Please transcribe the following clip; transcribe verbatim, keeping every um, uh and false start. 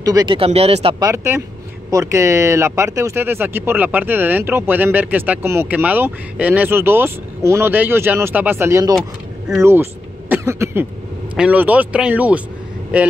Tuve que cambiar esta parte porque la parte, ustedes aquí por la parte de adentro pueden ver que está como quemado. En esos dos, uno de ellos ya no estaba saliendo luz. En los dos traen luz. El